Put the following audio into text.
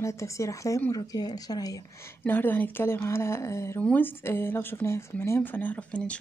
تفسير أحلام والرقية الشرعية. النهاردة هنتكلم على رموز لو شفناها في المنام فنعرف إن شاء.